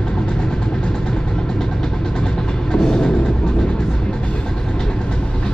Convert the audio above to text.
(no speech)